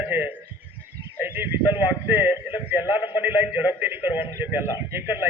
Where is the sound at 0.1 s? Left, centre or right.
Right.